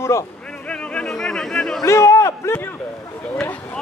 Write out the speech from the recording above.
Bliv op! Bliv!